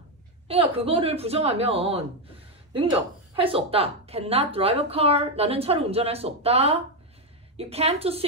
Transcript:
그러니까 그거를 부정하면 능력 할 수 없다. Cannot drive a car. 나는 차를 운전할 수 없다. You can't swim.